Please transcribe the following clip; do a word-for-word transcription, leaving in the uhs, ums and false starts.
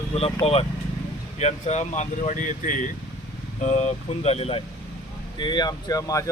गुलाब पवार यांचा मांजरेवाडी येथे अ, खून झालेला आहे. ते आमच्या माझ्या.